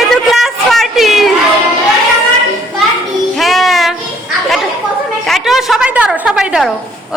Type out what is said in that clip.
Class party. হ্যাঁ, কাটো, সবাই ধরো, সবাই ধরো।